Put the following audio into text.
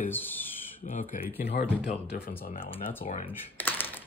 Okay, you can hardly tell the difference on that one. That's orange.